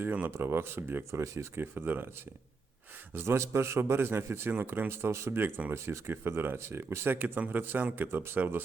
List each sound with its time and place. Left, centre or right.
0.0 s speech: centre
0.3 s speech: right
1.2 s a man's voice: right
1.5 s speech: right
3.2 s a man's voice: right
5.7 s speech: right